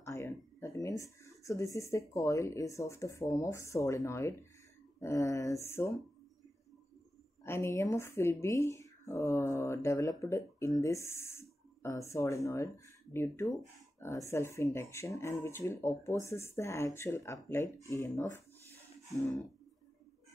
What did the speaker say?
Iron. That means, so this is the coil is of the form of solenoid. So an EMF will be developed in this solenoid due to self-induction, and which will opposes the actual applied EMF.